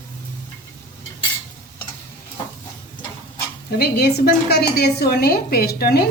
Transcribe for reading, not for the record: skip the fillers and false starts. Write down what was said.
હવે ગેસ બંધ કરી દેશું અને પેસ્ટને.